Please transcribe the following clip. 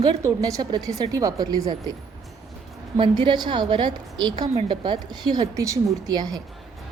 तोडण्याच्या प्रथेसाठी वापरली जाते. मंदिराच्या आवारात एका मंडपात ही हत्तीची मूर्ती आहे.